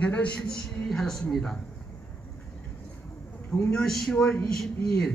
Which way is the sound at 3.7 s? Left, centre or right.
Centre.